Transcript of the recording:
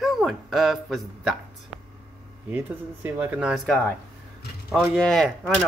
Who on earth was that? He doesn't seem like a nice guy. Oh yeah, I know.